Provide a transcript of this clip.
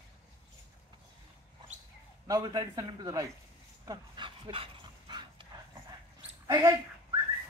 Now we'll try to send him to the right. Come, switch. Hey, hey!